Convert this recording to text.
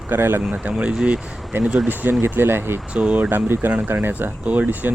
करायला लागणार. त्यामुळे जे त्यांनी जो डिसिजन घेतलेला आहे, जो डांबरीकरण करण्याचा, तो डिसिजन.